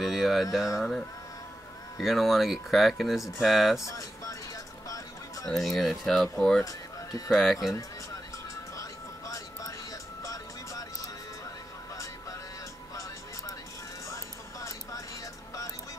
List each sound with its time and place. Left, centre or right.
0.0 s speech: centre
0.7 s speech: centre
3.8 s music: left
4.8 s a sound: left
5.5 s speech: centre
6.6 s a sound: left
7.2 s speech: centre
9.3 s a sound: left
10.2 s music: left
14.0 s music: left